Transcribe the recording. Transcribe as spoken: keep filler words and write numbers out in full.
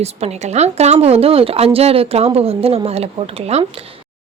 Use பண்ணிக்கலாம். கிராம்பு வந்து ஒரு அஞ்சாறு கிராம்பு வந்து நம்ம அதில் போட்டுக்கலாம்.